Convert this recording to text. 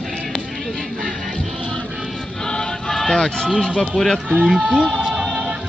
Так, служба порятунку.